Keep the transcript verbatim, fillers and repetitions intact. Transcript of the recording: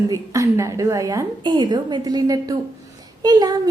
అన్నాడు అయాన్ ఏదో మెదిలినట్టు. ఇలా.